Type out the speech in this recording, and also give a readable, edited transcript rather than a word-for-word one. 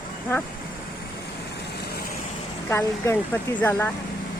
हा, काल गणपती झाला.